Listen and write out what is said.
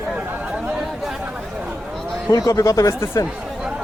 ফুলকপি কত বেচতেছেন?